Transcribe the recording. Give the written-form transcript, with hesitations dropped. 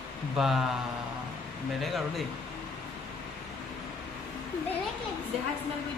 বা বেলেগ আৰু দেই। বেলেগ লাগিছে। দেহা স্মেল।